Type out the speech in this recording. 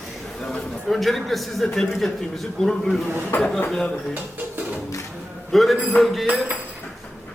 Öncelikle siz de tebrik ettiğimizi, gurur duyduğumuzu tekrar beyan edeyim. Böyle bir bölgeye